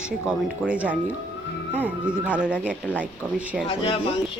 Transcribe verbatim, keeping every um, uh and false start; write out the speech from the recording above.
Comment করে জানিও। হ্যাঁ, যদি ভালো লাগে একটা like, comment, share করে দিও। মাংস।